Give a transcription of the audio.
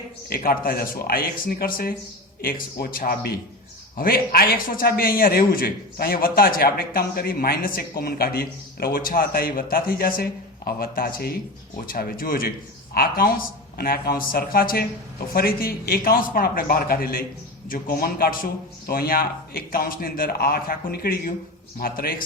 એ કાઢતા જશું. આ એક્સ નીકળશે, એક્સ ઓછા બે. હવે આ એક્સ ઓછા બે અહીંયા રહેવું જોઈએ, તો અહીંયા વત્તા છે. આપણે એક કામ કરીએ, માઇનસ એક કોમન કાઢીએ, એટલે ઓછા હતા એ વત્તા થઈ જશે, આ વત્તા છે એ ઓછા આવે. જુઓ જોઈએ, આ કૌંસ અને આ કૌંસ સરખા છે, તો ફરીથી એ કૌંસ પણ આપણે બહાર કાઢી લઈએ. જો કોમન કાઢશું તો અહીંયા એક કૌંસની અંદર આ આખે આખું નીકળી ગયું, માત્ર એક.